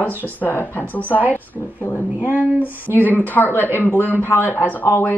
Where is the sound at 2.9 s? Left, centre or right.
Left.